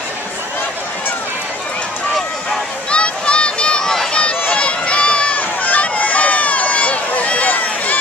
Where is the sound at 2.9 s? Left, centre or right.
Left.